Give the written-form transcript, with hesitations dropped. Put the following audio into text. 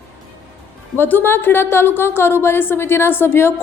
વધુમાં ખેડા તાલુકા કારોબારી સમિતિના સભ્ય.